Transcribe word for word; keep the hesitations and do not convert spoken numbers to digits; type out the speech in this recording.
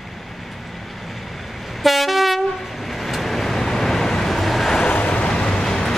(no speech)